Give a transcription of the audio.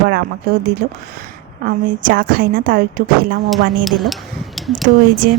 আবার আমাকেও দিল। আমি চা খাই না, তাও একটু খেলাম, ও বানিয়ে দিল। তো এই যে।